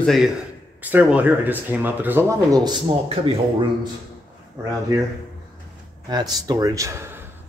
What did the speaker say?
There's a stairwell here I just came up, but there's a lot of little small cubbyhole rooms around here. That's storage.